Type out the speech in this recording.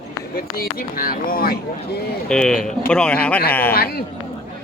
เปิด 4,500 เออเพิ่นห้อง 5,500